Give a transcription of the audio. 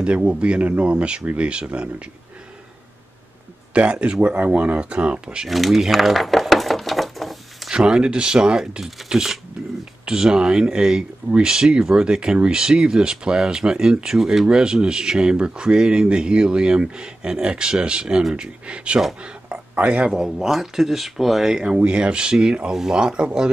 There will be an enormous release of energy. That is what I want to accomplish. And we have trying to design a receiver that can receive this plasma into a resonance chamber, creating the helium and excess energy. So I have a lot to display, and we have seen a lot of other